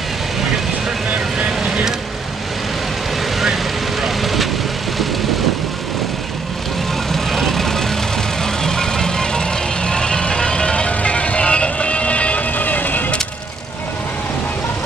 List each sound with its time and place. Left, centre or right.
4.0 s vehicle: centre
7.1 s vehicle: centre; by 13.0 s left